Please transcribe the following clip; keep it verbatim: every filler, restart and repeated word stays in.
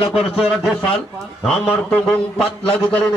Dilakukan secara Devan, nomor punggung empat lagi kali ini.